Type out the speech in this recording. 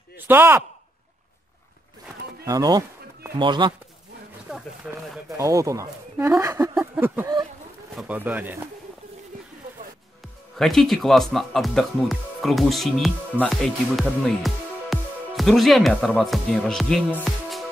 Стоп! А ну, можно? А вот она. Попадание. Хотите классно отдохнуть в кругу семьи на эти выходные? С друзьями оторваться в день рождения?